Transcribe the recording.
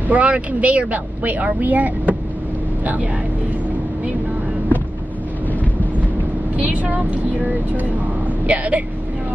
We're on a conveyor belt. Wait, are we yet? No. Yeah, I think. Maybe not. Can you turn off the heater? It's really hot. Yeah.